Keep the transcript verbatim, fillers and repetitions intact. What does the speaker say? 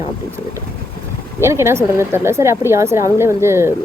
அப்படின்னு சொல்லிட்டு. எனக்கு என்ன சொல்கிறதுன்னு தெரில. சரி அப்படியா, சரி அவங்களே வந்து.